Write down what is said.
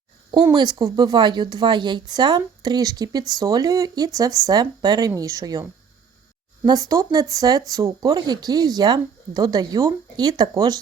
У миску вбиваю 2 яйця, трішки підсолюю і це все перемішую. Наступне це цукор, який я додаю і також